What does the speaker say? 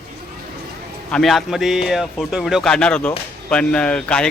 आम्ही आतमध्ये photo video काढणार होतो, पण काही.